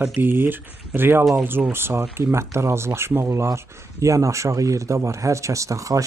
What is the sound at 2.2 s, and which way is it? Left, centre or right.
Speech, right.